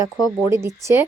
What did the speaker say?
দেখো বড়ি দিচ্ছে।